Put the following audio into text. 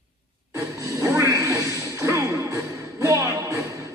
3, 2, 1.